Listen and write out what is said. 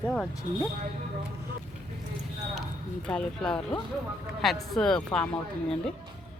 వచ్చింది. Cauliflower heads form అవుతుందండి.